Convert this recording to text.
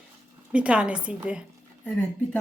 Bir tanesiydi. Evet, bir.